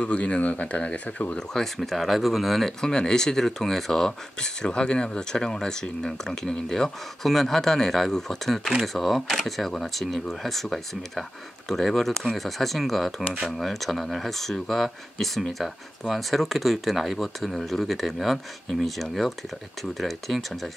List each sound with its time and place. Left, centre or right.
0.0 s speech: left
1.5 s speech: centre
2.8 s speech: centre